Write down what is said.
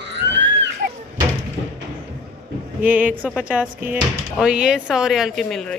ये 150 की है और ये 100 रियाल की मिल रही।